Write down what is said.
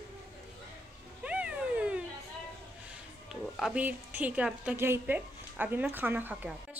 तो अभी ठीक है, अब तक यहीं पे। अभी मैं खाना खा के आता हूँ।